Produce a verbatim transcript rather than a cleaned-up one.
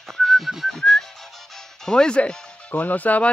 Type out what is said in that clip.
¿Cómo dice? Con los